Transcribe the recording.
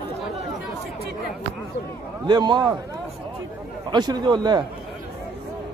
ليه ما عشرة دي ولا إيه؟